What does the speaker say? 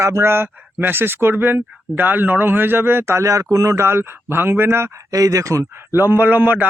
আপনারা ম্যাসেজ করবেন, ডাল নরম হয়ে যাবে, তাহলে আর কোনো ডাল ভাঙবে না। এই দেখুন লম্বা লম্বা ডাল।